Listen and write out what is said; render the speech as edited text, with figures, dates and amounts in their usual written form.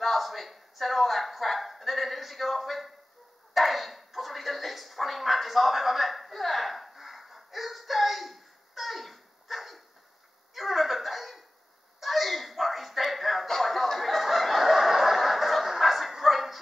Last week, said all that crap, and then who's he go off with? Dave, possibly the least funny mantis I've ever met. Yeah. Who's Dave? Dave! Dave! You remember Dave? Dave! Well, he's dead now, died last week. Massive crane.